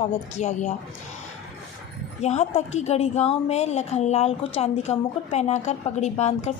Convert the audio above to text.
स्वागत किया गया। यहाँ तक कि गढ़ी गांव में लखनलाल को चांदी का मुकुट पहनाकर पगड़ी बांधकर।